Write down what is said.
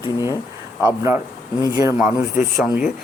নিয়ে আপনার নিজের মানুষদের সঙ্গে।